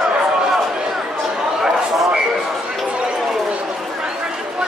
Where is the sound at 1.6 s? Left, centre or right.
Centre.